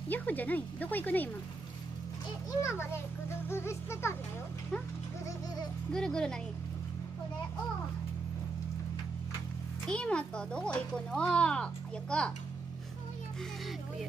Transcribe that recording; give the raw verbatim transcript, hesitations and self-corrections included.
ヤッホーじゃない。どこ行くの今？え、今はね、ぐるぐるしてたんだよ。ぐるぐる。ぐるぐる何？これを。今とどこ行くの？やか。こうやってるの。